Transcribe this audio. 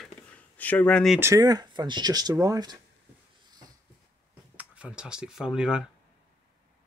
Show around the interior, van's just arrived. Fantastic family van.